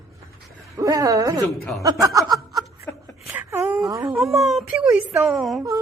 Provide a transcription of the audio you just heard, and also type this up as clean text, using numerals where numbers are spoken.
왜? 부정타. 아우, 어머, 피고 있어.